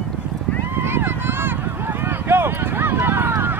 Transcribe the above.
Go!